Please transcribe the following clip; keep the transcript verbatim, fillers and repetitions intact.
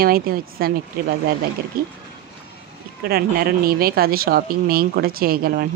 మేమైతే వచ్చేసాం విక్టరీ బజార్ దగ్గరికి. ఇక్కడ అంటున్నారు, నీవే కాదు షాపింగ్ మేము కూడా చేయగలం.